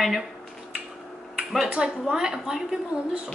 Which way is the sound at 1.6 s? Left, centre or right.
Centre.